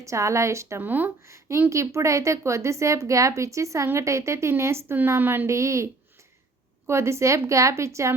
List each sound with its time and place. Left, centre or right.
0.0 s speech: right
0.8 s speech: right
1.3 s speech: right
5.5 s speech: right